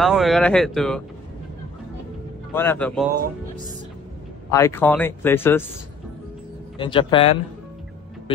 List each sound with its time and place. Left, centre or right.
0.0 s speech: centre
2.5 s speech: centre
4.5 s speech: centre
6.8 s speech: centre